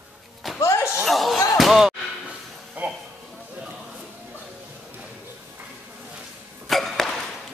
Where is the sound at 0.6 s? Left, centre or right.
Left.